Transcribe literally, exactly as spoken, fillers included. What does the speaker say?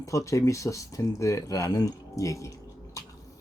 더 재밌었을 텐데 라는 얘기.